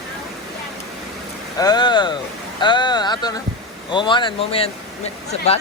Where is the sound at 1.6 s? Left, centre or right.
Centre.